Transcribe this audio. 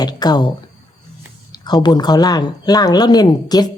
89 เข้าบนเข้าล่าง ล่างลาวเน้น